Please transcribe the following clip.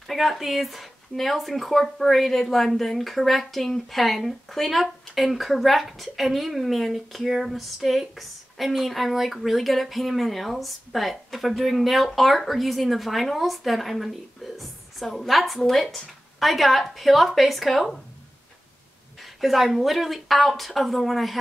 I got these Nails Incorporated London correcting pen. Clean up and correct any manicure mistakes. I mean, I'm like really good at painting my nails, but if I'm doing nail art or using the vinyls, then I'm gonna need this. So that's lit. I got peel off base coat because I'm literally out of the one I